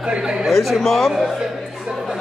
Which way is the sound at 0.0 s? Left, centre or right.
Centre.